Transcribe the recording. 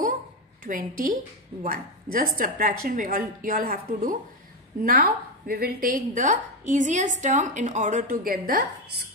21. Just subtraction you all have to do. Now we will take the easiest term in order to get the